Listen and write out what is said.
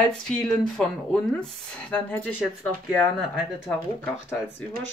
Als vielen von uns. Dann hätte ich jetzt noch gerne eine Tarotkarte als Überschrift.